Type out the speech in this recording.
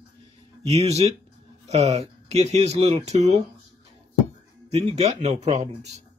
Use it, get his little tool, then you got no problems.